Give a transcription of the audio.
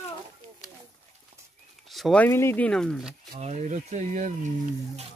সবাই মিলেই দিন আপনারা। আর এটা হচ্ছে ইয়ে।